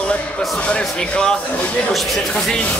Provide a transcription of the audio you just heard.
Plesu tady vznikla už v předchozí.